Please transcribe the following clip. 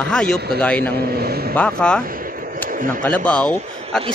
Hayop kagaya ng baka, ng kalabaw at